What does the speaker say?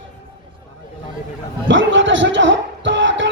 বাংলাদেশে যে হত্যা।